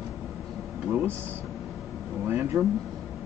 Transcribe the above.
Willis, Landrum.